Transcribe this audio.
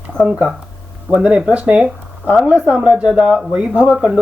ಅಂಕ. ಒಂದನೇ ಪ್ರಶ್ನೆ, ಆಂಗ್ಲ ಸಾಮ್ರಾಜ್ಯದ ವೈಭವ ಕಂಡು.